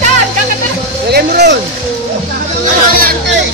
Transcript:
Lagay mo ron.